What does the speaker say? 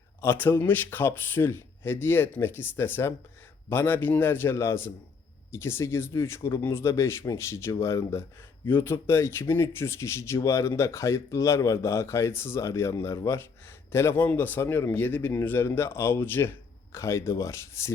Atılmış kapsül hediye etmek istesem bana binlerce lazım. İkisi gizli 3 grubumuzda 5000 kişi civarında. YouTube'da 2300 kişi civarında kayıtlılar var. Daha kayıtsız arayanlar var. Telefonumda sanıyorum 7000'in üzerinde avcı kaydı var.